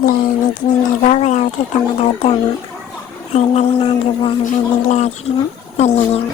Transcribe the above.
இல்லை, இன்னைக்கு நீங்கள் கோபதாவத்தில் தம்ம தவிர்த்தணும். அதனால நான் வெளியே.